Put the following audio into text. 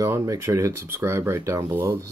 Going, make sure to hit subscribe right down below. This